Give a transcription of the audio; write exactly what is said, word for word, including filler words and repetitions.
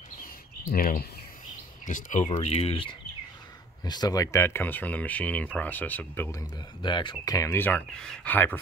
You know, just overused. And stuff like that comes from the machining process of building the, the actual cam. These aren't high performance.